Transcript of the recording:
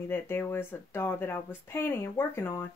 That there was a doll that I was painting and working on.